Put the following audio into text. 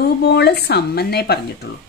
Ball some എന്നേ പറഞ്ഞിട്ടുള്ളൂ.